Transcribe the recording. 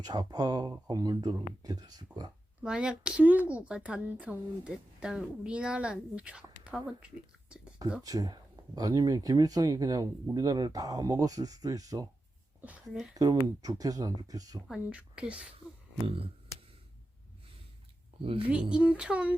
좌파가 물들게 됐을 거야. 만약 김구가 당선됐다면 우리나라는 좌파가 주의가 됐어. 그치. 아니면 김일성이 그냥 우리나라를 다 먹었을 수도 있어. 그래? 그러면 좋겠어, 안 좋겠어? 안 좋겠어. 그래서 왜 인천?